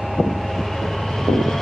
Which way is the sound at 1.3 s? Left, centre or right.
Centre.